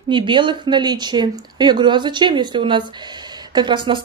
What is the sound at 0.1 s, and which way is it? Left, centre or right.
A woman's voice, centre.